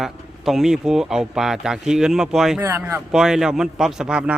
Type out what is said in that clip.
ต้องมีผู้เอาปลาจากที่อื่นมาปล่อย แม่นครับ ปล่อยแล้วมันปรับสภาพน้ำ